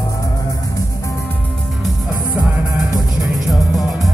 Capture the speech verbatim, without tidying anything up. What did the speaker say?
A sign that would change her forever.